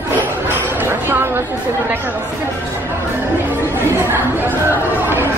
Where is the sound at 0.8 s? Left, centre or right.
Right.